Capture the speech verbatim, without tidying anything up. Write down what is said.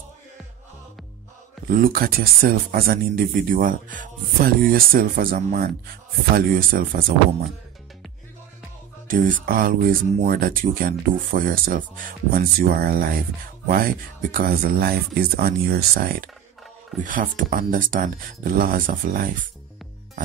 Look at yourself as an individual. Value yourself as a man. Value yourself as a woman. There is always more that you can do for yourself once you are alive. Why? Because life is on your side. We have to understand the laws of life.